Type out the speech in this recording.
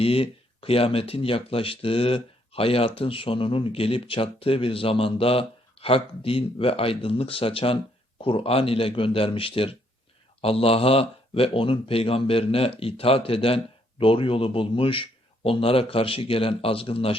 Kıyametin yaklaştığı, hayatın sonunun gelip çattığı bir zamanda hak din ve aydınlık saçan Kur'an ile göndermiştir. Allah'a ve onun peygamberine itaat eden doğru yolu bulmuş, onlara karşı gelen azgınlaşan